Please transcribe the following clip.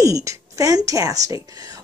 Fantastic.